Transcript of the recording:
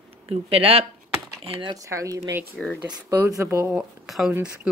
Scoop it up, and that's how you make your disposable cone scoop.